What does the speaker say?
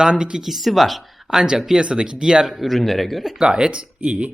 Dandiklik hissi var. Ancak piyasadaki diğer ürünlere göre gayet iyi.